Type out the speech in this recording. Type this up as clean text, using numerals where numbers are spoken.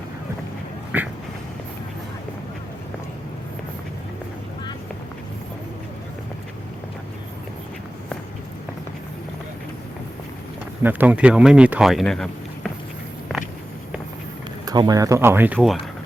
นักท่องเที่ยวไม่มีถอยนะครับ เข้ามาแล้วต้องเอาให้ทั่ว